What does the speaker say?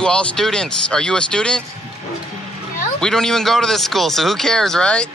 All students. Are you a student? No. We don't even go to this school, so who cares, right?